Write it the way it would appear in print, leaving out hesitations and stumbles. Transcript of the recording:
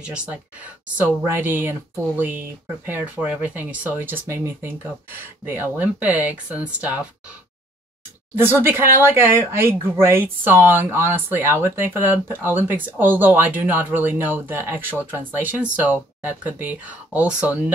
Just like so ready and fully prepared for everything. So it just made me think of the Olympics and stuff. This would be kind of like a great song, honestly, I would think, for the Olympics, although I do not really know the actual translation, so that could be also.